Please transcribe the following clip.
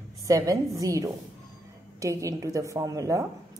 70. Take into the formula.